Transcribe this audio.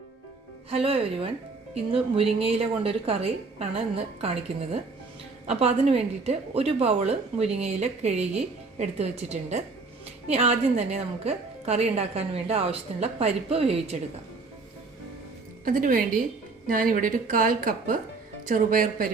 Hello everyone, ഇന്ന് മുരിങ്ങയില കൊണ്ടൊരു കറി ആണ് ഇന്ന് കാണിക്കുന്നത്. അപ്പോൾ അതിന് വേണ്ടിയിട്ട് ഒരു ബൗള് മുരിങ്ങയില കഴുകി എടുത്തു വെച്ചിട്ടുണ്ട്. ഇനി ആദ്യം തന്നെ നമുക്ക് കറി ഉണ്ടാക്കാൻ വേണ്ട ആവശ്യത്തിനുള്ള പരിപ്പ് വേവിച്ചെടുക്കാം. അതിനുവേണ്ടി ഞാനിവിടെ ഒരു 1/4 കപ്പ് ചെറുപയർ പരിപ്പ്.